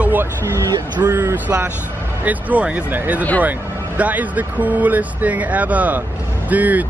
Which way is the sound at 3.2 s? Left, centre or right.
Left.